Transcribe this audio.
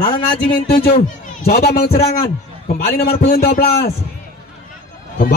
Najimin 7 coba mengserangan kembali nomor punggung 12.